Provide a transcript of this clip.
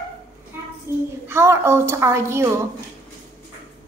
Happy. How old are you?